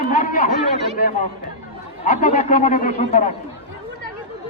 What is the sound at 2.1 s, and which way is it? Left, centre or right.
A man's voice, centre.